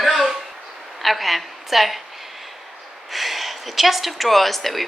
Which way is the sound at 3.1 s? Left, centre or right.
Centre.